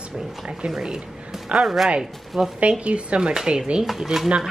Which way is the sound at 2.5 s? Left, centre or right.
Right.